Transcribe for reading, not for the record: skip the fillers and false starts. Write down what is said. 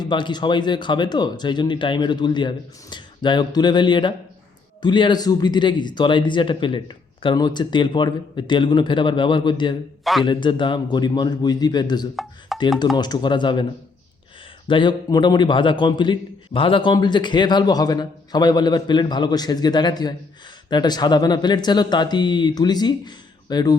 বাকি সবাই যে খাবে তো সেই জন্যই টাইম একটু তুলতে হবে। যাই হোক, তুলে ফেলি এটা। তুলে একটা চুপড়িতে রেখেছি, তলায় দিয়েছি একটা প্লেট, কারণ হচ্ছে তেল পড়বে, ওই তেলগুলো ফের আবার ব্যবহার করতে হবে। তেলের যা দাম, গরিব মানুষ বুঝতেই পারতেছো, তেল তো নষ্ট করা যাবে না। যাই হোক, মোটামুটি ভাজা কমপ্লিট। ভাজা কমপ্লিট যে খেয়ে ফেলবো হবে না, সবাই বলে এবার প্লেট ভালো করে সেজকে দেখাতে হয়। তা একটা সাদা ফেনা প্লেট ছিল, তাতেই তুলেছি একটু।